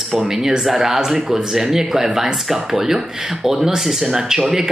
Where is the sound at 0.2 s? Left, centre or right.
Centre.